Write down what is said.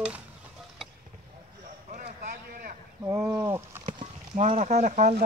او، مارا خیال خال۔